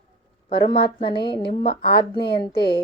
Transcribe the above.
ಪರಮಾತ್ಮನೇ, ನಿಮ್ಮ ಆಜ್ಞೆಯಂತೆ.